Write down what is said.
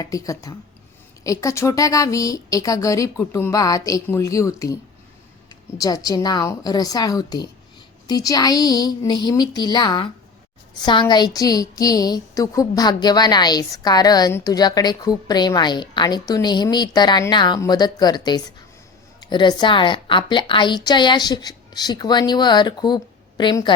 मराठी कथा. एका छोट्या गावी एका गरीब कुटुंबात एक मुलगी होती, ज्याचे नाव रसाळ होते. तिची आई नेहमी तिला सांगायची की तू खूप भाग्यवान आहेस, कारण तुझ्याकडे खूप प्रेम आहे आणि तू नेहमी इतरांना मदत करतेस. रसाळ आपल्या आईच्या या शिकवणीवर खूप प्रेम.